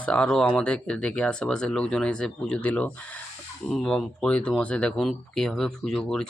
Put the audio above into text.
আরও আমাদেরকে দেখে আশেপাশের লোকজন এসে পুজো দিল। পুরোহিত মশাই দেখুন কীভাবে পুজো করছে।